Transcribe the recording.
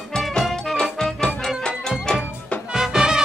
(no speech)